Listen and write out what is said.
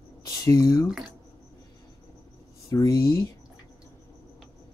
2, 3.